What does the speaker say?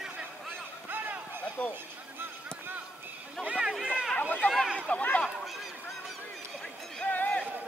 Gato. Aguantá un poquito, aguantá.